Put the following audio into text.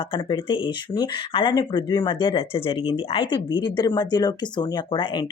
పక్కన పెడితే యశ్విని అలానే పృథ్వీ మధ్య రచ్చ జరిగింది. అయితే వీరిద్దరి మధ్యలోకి సోనియా కూడా ఎంట్రీ.